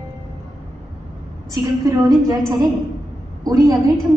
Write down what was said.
지금 들어오는 열차는 우리역을 통.